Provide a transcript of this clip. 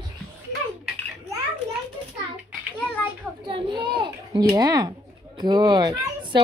Yeah, like up down here. Yeah, good. So.